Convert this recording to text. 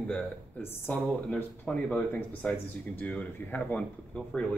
That is subtle, and there's plenty of other things besides these you can do, and if you have one, feel free to